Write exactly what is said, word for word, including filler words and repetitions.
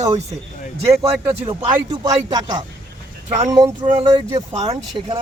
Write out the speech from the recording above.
হয়েছে, যে কয়েকটা ছিল পাই টু পাই টাকা, ত্রাণ মন্ত্রণালয়ের যে ফান্ড সেখানে।